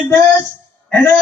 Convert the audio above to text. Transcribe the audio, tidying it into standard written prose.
দেশ।